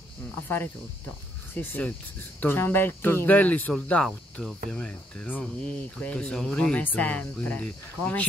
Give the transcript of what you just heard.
A fare tutto. Sì. Senti, C'è un bel team. Tordelli sold out, ovviamente, no? Sì, tutto quelli esaurito, come sempre. Quindi come